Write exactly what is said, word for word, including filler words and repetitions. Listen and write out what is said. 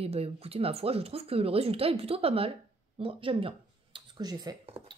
Et bah écoutez, ma foi, je trouve que le résultat est plutôt pas mal. Moi, j'aime bien ce que j'ai fait.